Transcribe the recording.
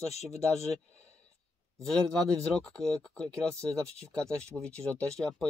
coś się wydarzy. Wyrwany wzrok kierowcy naprzeciwka też mówi ci, że on też nie ma.